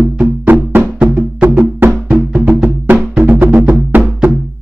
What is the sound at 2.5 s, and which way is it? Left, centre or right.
Music, right.